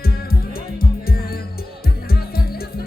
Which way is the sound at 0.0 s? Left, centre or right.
Left.